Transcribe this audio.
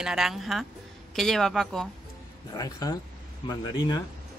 Naranja. ¿Qué lleva, Paco? Naranja, mandarina.